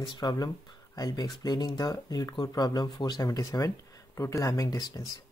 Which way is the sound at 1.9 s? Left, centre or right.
Left.